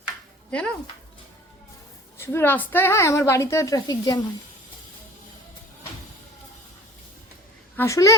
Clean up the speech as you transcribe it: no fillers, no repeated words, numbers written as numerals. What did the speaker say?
জানো? শুধু রাস্তায় হয়, আমার বাড়িতেও ট্রাফিক জ্যাম হয়। আসলে।